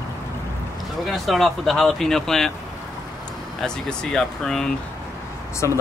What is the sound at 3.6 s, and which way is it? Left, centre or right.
Speech, centre.